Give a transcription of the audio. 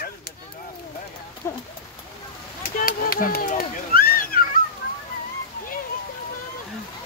Go, Bubba!